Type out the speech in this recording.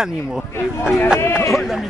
Ánimo.